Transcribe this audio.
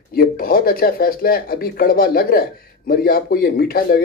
ये बहुत अच्छा फैसला है। अभी कड़वा लग रहा है, मगर ये आपको ये मीठा लगे।